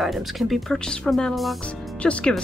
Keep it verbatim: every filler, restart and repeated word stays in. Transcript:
Items can be purchased from Analox. Just give us